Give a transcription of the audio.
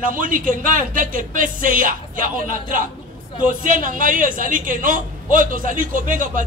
Namoni ke ngai en tant que PCA ya Onatra, dossier na ngai ezali ke non, oyo tozali kobenga ba.